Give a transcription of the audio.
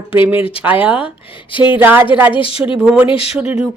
প্রেমের ছায়া সেই রাজরাজেশ্বরী ভুবনেশ্বরী রূপ।